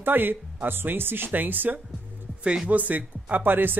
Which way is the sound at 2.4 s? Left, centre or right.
Right.